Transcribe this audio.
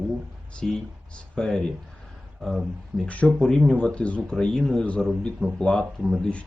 У цій сфері. Якщо порівнювати з Україною заробітну плату медичних